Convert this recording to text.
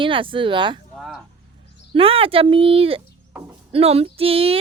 นี่น่ะเสือ ว่า น่าจะมีหนมจี